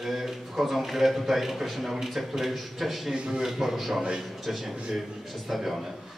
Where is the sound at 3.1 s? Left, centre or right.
Centre.